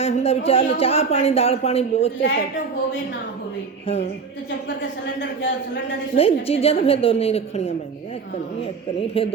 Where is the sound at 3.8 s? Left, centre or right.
Left.